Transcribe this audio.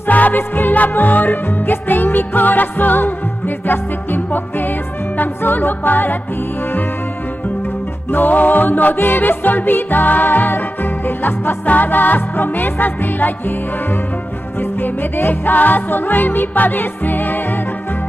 Sabes que el amor que está en mi corazón desde hace tiempo que es tan solo para ti. No, no debes olvidar de las pasadas promesas del ayer. Si es que me dejas solo en mi padecer.